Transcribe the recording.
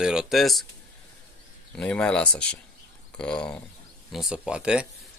Îi rotesc, nu-i mai las așa, că nu se poate.